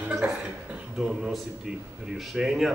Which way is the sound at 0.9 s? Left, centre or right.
Centre.